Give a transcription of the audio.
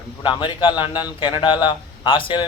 ఇప్పుడు America, London, కెనడాలో, Australia.